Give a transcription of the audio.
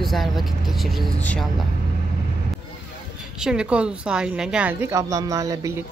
Güzel vakit geçiririz inşallah. Şimdi Kozlu sahiline geldik ablamlarla birlikte.